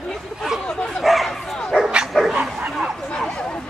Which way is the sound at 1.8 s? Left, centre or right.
Right.